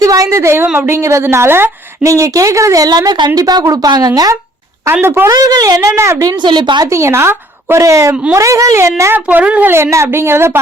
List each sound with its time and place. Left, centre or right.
0.0 s a woman's voice: right
2.0 s speech: right
4.9 s a woman's voice: right
5.3 s a woman's voice: right
5.9 s speech: right
6.3 s a woman's voice: right
6.8 s speech: right
9.1 s speech: right
9.6 s a woman's voice: right